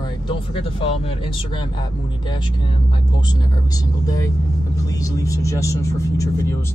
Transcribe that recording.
Alright, don't forget to follow me on Instagram @moonydashcam. I post in there every single day. And please leave suggestions for future videos